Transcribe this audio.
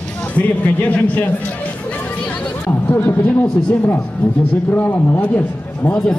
Крепко держимся. Только потянулся 7 раз. Ну, держи краба, молодец, молодец.